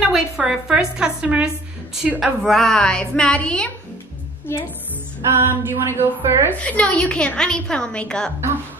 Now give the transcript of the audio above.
Wait for our first customers to arrive. Maddie? Yes. Do you want to go first? No, you can't. I need to put on makeup. Oh.